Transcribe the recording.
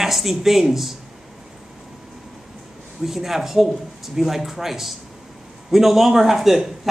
Nasty things. We can have hope to be like Christ. We no longer have to